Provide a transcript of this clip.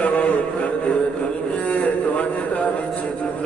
উত্তর দেবে তুমি কে? তোমাকে তো আমি চিনলাম।